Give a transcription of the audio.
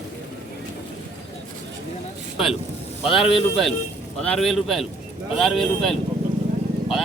రూపాయలు, 16,000 రూపాయలు, 16,000 రూపాయలు, 16,000 రూపాయలు.